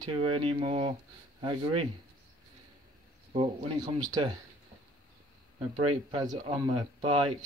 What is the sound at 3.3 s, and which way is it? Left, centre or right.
Speech, centre.